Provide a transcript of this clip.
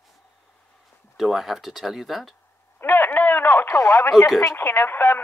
Do I have to tell you that? No, not at all. I was just thinking of.